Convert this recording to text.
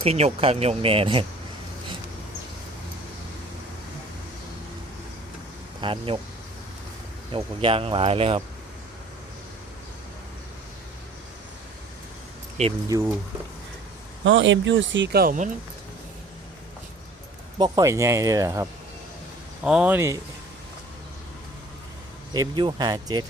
คือยกข้างยกแน่เนี่ย ฐานยก ยกอย่างหลายเลยครับ MU อ๋อ MU 49มัน บ่ค่อยใหญ่เลยเหรอครับ อ๋อ นี่ MU 57